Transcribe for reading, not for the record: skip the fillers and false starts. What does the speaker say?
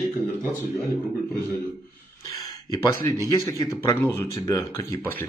Конвертация юаня в рубль произойдет. И последнее. Есть какие-то прогнозы у тебя? Какие последние?